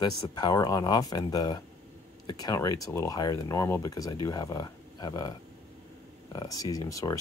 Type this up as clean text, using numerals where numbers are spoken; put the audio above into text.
That's the power on off, and the count rate's a little higher than normal because I do have a cesium source.